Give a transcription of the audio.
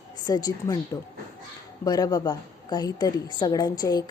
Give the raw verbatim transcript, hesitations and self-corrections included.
सजित म्हणतो, बरं बाबा, काहीतरी सगळ्यांचे एक.